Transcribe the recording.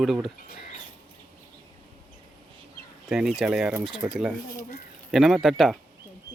விடு விடு. தேனீச்சி அலைய ஆரம்பிச்சிட்டு பார்த்தீங்களா? என்னம்மா தட்டா?